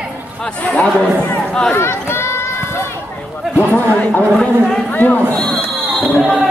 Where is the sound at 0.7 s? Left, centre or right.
Left.